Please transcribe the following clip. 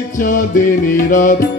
চাঁদিনী রাত।